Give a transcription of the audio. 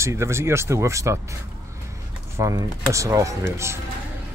Dit was die eerste hoofstad van Israel gewees.